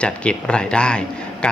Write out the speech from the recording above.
จัดเก็บรายได้